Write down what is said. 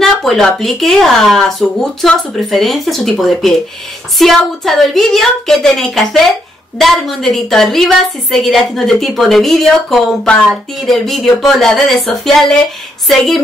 Pues lo aplique a su gusto, a su preferencia, a su tipo de piel. Si os ha gustado el vídeo, ¿qué tenéis que hacer? Darme un dedito arriba si seguiré haciendo este tipo de vídeos, compartir el vídeo por las redes sociales, seguirme.